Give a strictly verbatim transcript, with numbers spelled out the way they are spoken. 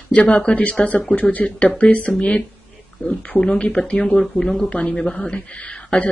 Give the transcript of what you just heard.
जब आपका रिश्ता सब कुछ हो जाए, डब्बे समेत फूलों की पत्तियों को और फूलों को पानी में बहा दें। अच्छा।